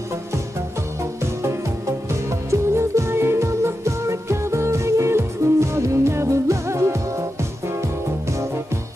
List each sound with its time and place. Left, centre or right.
1.2 s music: right